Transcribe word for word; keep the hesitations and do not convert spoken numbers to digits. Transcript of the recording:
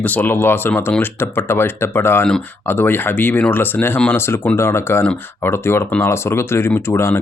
സല്ലല്ലാഹു അലൈഹി വസല്ലം തങ്ങൾ ഇഷ്ടപ്പെട്ടവ ഇഷ്ടപ്പെടാനും അതുവഴി ഹബീബിനോടുള്ള സ്നേഹം മനസ്സിൽ കൊണ്ട് നടക്കാനും അവിടത്തെയോടൊപ്പം നാളെ സ്വർഗ്ഗത്തിൽ ഒരുമിച്ച് കൂടാനും.